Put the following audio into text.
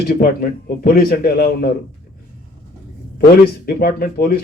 Department, police అంటే ఎలా ఉన్నారు, police department, police.